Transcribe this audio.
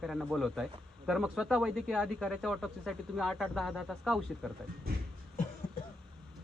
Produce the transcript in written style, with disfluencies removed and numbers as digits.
अधिकाऱ्यांना बोलवताय, तर मग स्वतः वैद्यकीय अधिकाऱ्याच्या ऑटोप्सीसाठी तुम्ही 8-8, 10-10 तास का उशीर करताय?